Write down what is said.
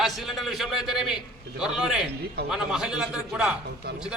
Gas సిలిండర్ల విషయంలో అయితేనేమి త్వరలోనే మన మహిళలందరికీ కూడా ఉచిత.